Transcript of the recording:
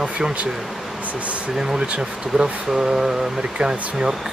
Филмче с един уличен фотограф, американец в Ню Йорк.